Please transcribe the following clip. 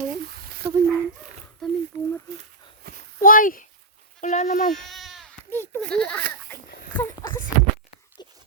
Sabi mo, daming bunga to. Why? Wala naman. Dito.